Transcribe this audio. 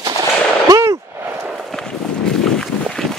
Move!